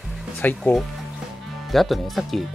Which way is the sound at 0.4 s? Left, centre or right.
Left.